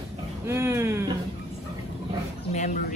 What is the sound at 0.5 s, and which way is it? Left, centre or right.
Speech, centre.